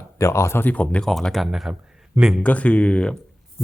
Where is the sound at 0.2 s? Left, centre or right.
Left.